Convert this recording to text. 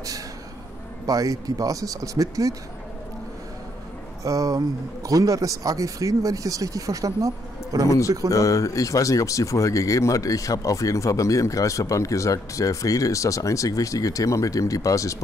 Bei die Basis als Mitglied, Gründer des AG Frieden, wenn ich das richtig verstanden habe? Oder Mitbegründer? Ich weiß nicht, ob es die vorher gegeben hat. Ich habe auf jeden Fall bei mir im Kreisverband gesagt, der Friede ist das einzig wichtige Thema, mit dem die Basis